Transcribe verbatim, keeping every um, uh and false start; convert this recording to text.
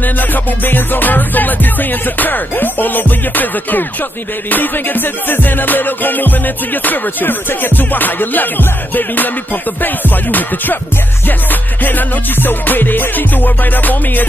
And a couple bands on her, so let these hands occur all over your physical. Trust me, baby, these fingertips is analytical, moving into your spiritual. Take it to a higher level. Baby, let me pump the bass while you hit the treble. Yes, and I know she's so with it. She threw it right up on me.